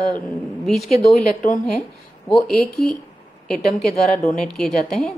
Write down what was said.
बीच के दो इलेक्ट्रॉन हैं वो एक ही एटम के द्वारा डोनेट किए जाते हैं।